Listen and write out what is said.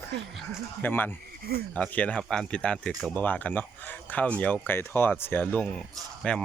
แม่มัน โอเคนะครับอ่านผิดอ่านถูกกับบ่ว่ากันเนาะข้าวเหนียวไก่ทอดเสียลุงแม่